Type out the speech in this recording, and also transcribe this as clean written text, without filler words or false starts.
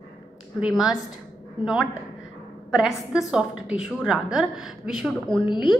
We must not press the soft tissue, rather we should only